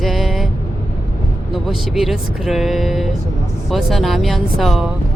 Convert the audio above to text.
이제 노보시비르스크를 벗어나면서.